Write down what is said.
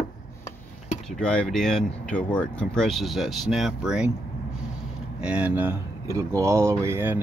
to drive it in to where it compresses that snap ring, and it'll go all the way in.